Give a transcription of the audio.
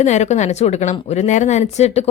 നേരമൊക്കെ നനച്ചു കൊടുക്കണം. ഒരു നേരം നനച്ചിട്ട്.